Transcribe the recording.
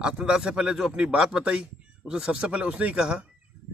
आत्मदाह से पहले जो अपनी बात बताई, उसने सबसे पहले उसने ही कहा।